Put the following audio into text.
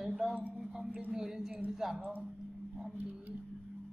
Đâu, không đến người đến trường đơn giản đâu. Em cứ.